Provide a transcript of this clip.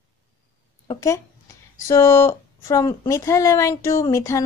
Okay, so from methylamine to